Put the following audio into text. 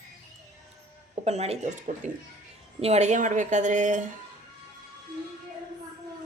Open ಮಾಡಿ ತೋರಿಸ್ಕೊಡ್ತೀನಿ. ನೀವು ಅಡುಗೆ ಮಾಡಬೇಕಾದ್ರೆ.